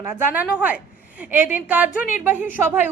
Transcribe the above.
জানানো হয়। এদিন কার্যনির্বাহী সভায়।